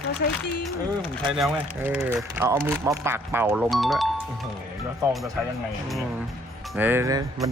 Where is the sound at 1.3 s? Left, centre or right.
Centre.